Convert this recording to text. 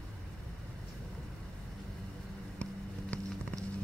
(no speech)